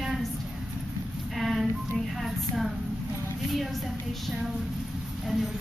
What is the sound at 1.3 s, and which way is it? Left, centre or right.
A woman's voice, centre.